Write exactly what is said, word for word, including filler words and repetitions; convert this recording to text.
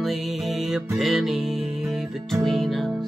Only a penny between us.